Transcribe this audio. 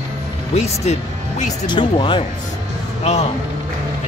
Wasted. Two wilds. Oh.